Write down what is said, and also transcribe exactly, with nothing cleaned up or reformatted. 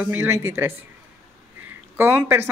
dos mil veintitrés. Con personas.